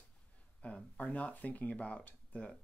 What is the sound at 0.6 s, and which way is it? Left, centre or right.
Speech, left.